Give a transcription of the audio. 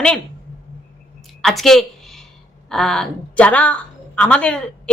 জানেন, আজকে যারা আমাদের।